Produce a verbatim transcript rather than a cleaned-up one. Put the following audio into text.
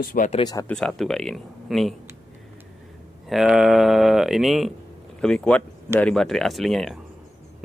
Baterai satu-satu kayak gini. Nih, eh, ini lebih kuat dari baterai aslinya ya.